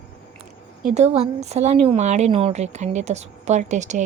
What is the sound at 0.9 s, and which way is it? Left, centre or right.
A woman's voice, right.